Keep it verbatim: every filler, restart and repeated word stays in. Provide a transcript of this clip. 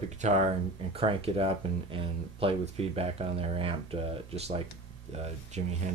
Guitar and, and crank it up and, and play with feedback on their amp, uh, just like uh, Jimi Hendrix.